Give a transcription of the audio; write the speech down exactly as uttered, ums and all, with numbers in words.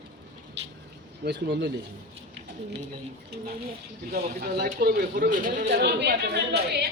School বন্ধ হয়ে। Like করবে করবে।